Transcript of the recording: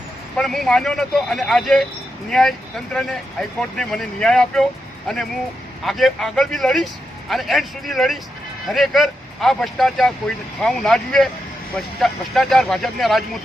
પણ હું માન્યો નહોતો અને આજે ન્યાય તંત્રને, હાઈકોર્ટને મને ન્યાય આપ્યો અને હું આગળ બી લડીશ અને એન્ડ સુધી લડીશ. ખરેખર આ ભ્રષ્ટાચાર કોઈ થવું ના જોઈએ. ભ્રષ્ટાચાર ભાજપને રાજમાં.